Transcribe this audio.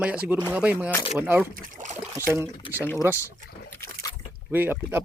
Maya siguro mga bay, mga 1 hour. Isang oras. We update.